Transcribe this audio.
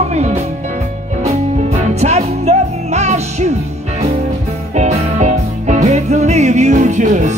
Me, tightened up my shoes. Hate to leave you just.